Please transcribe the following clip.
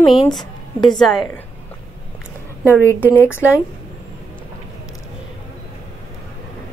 Means desire. Now read the next line.